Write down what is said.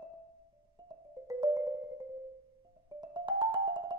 (no speech)